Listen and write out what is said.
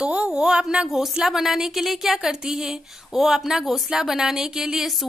तो वो अपना घोंसला बनाने के लिए क्या करती है? वो अपना घोंसला बनाने के लिए।